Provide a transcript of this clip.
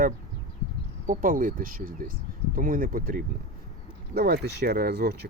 попалити щось десь. Тому і не потрібно. Давайте ще разочок.